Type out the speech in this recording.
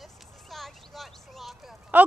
This is the side she likes to lock up on. Oh,